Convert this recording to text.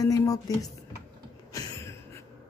The name of this?